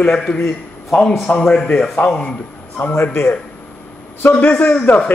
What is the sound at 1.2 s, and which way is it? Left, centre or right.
A man's voice, centre.